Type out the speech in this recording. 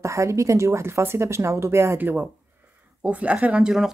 الطحالبي كنديروا واحد الفاصلة باش نعوضوا بها هاد الواو، وفي الأخير غنديروا نقطة.